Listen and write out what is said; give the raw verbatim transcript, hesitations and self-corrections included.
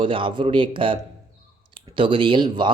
அவருடைய க தொகுதியில் வா.